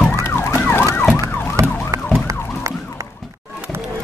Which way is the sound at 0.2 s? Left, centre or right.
Left.